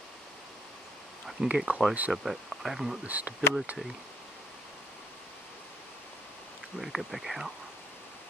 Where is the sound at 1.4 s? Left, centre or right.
Centre.